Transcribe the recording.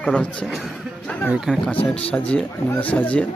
করা হচ্ছে। আর এখানে কাঁচা ইট সাজিয়ে এনারা সাজিয়ে।